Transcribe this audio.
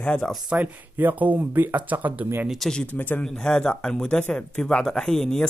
هذا ال style يقوم بالتقدم، يعني تجد مثلا هذا المدافع في بعض الأحيان.